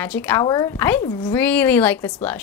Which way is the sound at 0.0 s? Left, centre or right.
Centre.